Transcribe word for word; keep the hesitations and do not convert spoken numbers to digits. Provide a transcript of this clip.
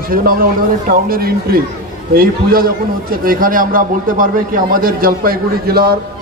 সেজন্য আমরা বলতে পারি টাউনের এন্ট্রি। তো এই পূজা যখন হচ্ছে, তো এখানে আমরা বলতে পারবে কি আমাদের জলপাইগুড়ি জেলার।